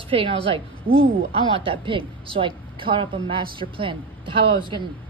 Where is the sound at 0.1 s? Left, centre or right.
Right.